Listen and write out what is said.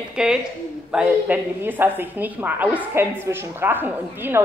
Geht, weil wenn die Lisa sich nicht mal auskennt zwischen Drachen und Dino.